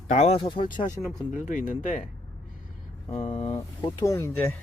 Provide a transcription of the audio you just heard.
나와서 설치하시는 분들도 있는데, 보통 이제